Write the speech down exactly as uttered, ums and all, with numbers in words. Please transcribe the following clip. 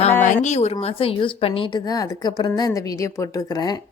நான் வாங்கி ஒரு மாதம் யூஸ் பண்ணிட்டு தான் அதுக்கப்புறம் தான் இந்த வீடியோ போட்டிருக்கிறேன்.